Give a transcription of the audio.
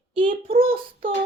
І просто.